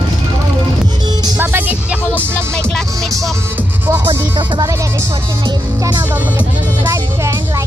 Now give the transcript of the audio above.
Bye-bye guys, di ako mag-vlog. May classmate po ako dito. So bye-bye guys, thanks for watching my YouTube channel. Don't forget to subscribe, share, and like.